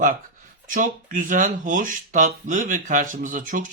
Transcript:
Bak, çok güzel, hoş, tatlı ve karşımıza çok